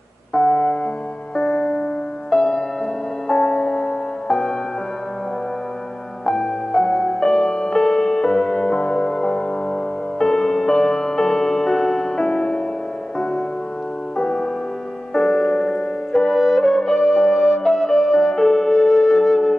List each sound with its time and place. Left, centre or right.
0.3 s keyboard: centre
1.3 s music: centre
6.2 s music: centre
14.1 s music: centre